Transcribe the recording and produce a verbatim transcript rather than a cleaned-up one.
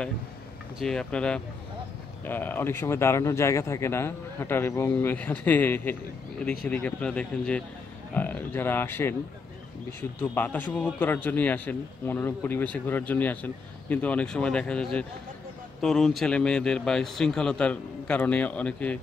যে আপনারা অনেক সময় দাঁড়ানোর জায়গা থাকে না হাঁটার, এবং এখানে এদিক সেদিক আপনারা দেখেন যে যারা আসেন বিশুদ্ধ বাতাস উপভোগ করার জন্যই আসেন, মনোরম পরিবেশে ঘোরার জন্যই আসেন, কিন্তু অনেক সময় দেখা যায় যে তরুণ ছেলে মেয়েদের বা শৃঙ্খলতার কারণে অনেকে।